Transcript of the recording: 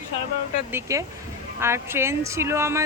12:30টার দিকে। আর ট্রেন ছিল আমার।